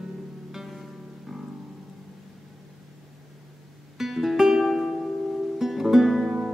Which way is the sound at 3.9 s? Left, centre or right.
Centre.